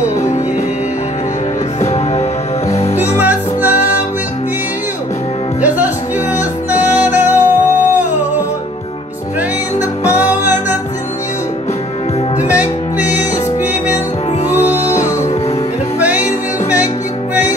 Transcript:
Yes. Too much love will kill you, just as sure as not at all. Strain the power that's in you to make clear, scream and cruel, and the pain will make you crazy.